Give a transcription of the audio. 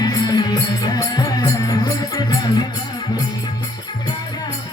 उडते जावे पाखुनी.